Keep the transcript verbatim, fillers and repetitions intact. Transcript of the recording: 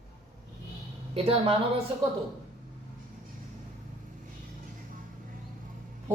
এটার মান হবে হচ্ছে কত?